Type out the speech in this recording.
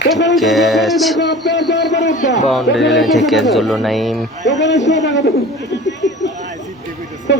Catch, boundary line থেকে catch ধরলো নাইম।